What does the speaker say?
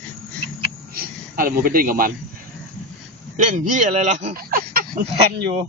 อะไรมึงไปเล่นกับมัน เล่นเหี้ยอะไรล่ะ มันพันอยู่